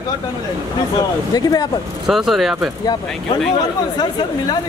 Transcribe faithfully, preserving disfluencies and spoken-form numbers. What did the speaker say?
जैकी भाई यहाँ पर। सर सर यहाँ पे। यहाँ पर। Sir sir मिला नहीं।